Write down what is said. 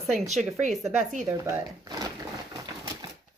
Saying sugar-free is the best either, but.